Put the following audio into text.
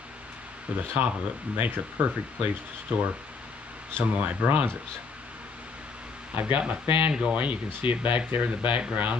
For the top of it makes a perfect place to store some of my bronzes. I've got my fan going. You can see it back there in the background.